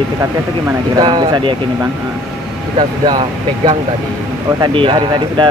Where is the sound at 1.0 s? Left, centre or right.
Centre.